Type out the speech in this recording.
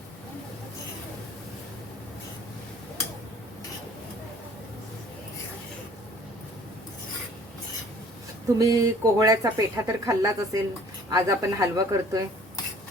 तुम्ही कोहळ्याचा पेठा तर खाल्लाच असेल, आज आपण हलवा करतोय.